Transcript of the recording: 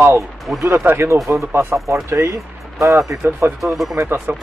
Paulo. O Duda tá renovando o passaporte aí, tá tentando fazer toda a documentação.